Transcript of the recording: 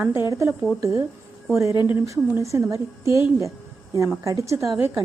அந்த இடத்துல போட்டு ஒரு 2 நிமிஷம் 3 நிமிஷம் இந்த மாதிரி தேய்ங்க. நம்ம கடிச்சதாவே.